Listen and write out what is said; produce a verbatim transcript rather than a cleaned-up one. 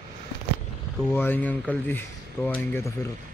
तो वो आएंगे अंकल जी, तो आएंगे तो फिर।